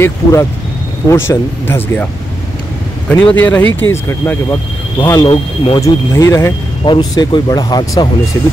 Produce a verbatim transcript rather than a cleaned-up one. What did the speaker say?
एक पूरा पोर्शन धंस गया। गनीमत यह रही कि इस घटना के वक्त वहाँ लोग मौजूद नहीं रहे और उससे कोई बड़ा हादसा होने से भी।